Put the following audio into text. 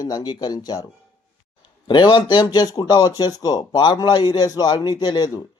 అంగీకరించారు. రేవంత్ ఏం చేసుకుంటావో చేసుకో, ఫార్ములా ఈ రేసులో అవినీతే లేదు.